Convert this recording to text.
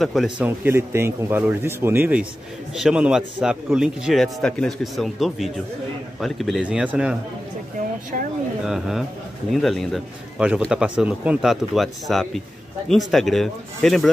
A coleção que ele tem com valores disponíveis, chama no WhatsApp que o link direto está aqui na descrição do vídeo. Olha que belezinha essa, né? Isso aqui é um charminho. Aham, linda, linda. Ó, já vou estar passando o contato do WhatsApp, Instagram. Relembrando